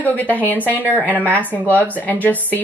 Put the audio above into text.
Go get the hand sander and a mask and gloves and just see